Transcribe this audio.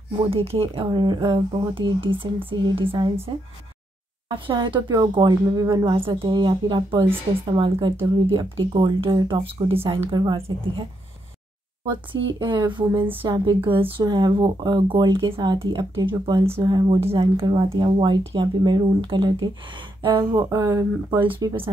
वो देखें। और बहुत ही डिसेंट से ये डिज़ाइंस हैं। आप चाहें तो प्योर गोल्ड में भी बनवा सकते हैं या फिर आप पर्ल्स का इस्तेमाल करते हुए भी अपनी गोल्ड टॉप्स को डिज़ाइन करवा सकती हैं। बहुत सी वुमेंस यहाँ पे गर्ल्स जो हैं वो गोल्ड के साथ ही अपने जो पर्ल्स जो हैं वो डिज़ाइन करवाती हैं। वाइट या फिर मैरून कलर के वो पर्ल्स भी पसंद।